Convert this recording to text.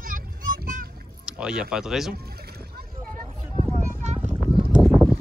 Oh, il n'y a pas de raison.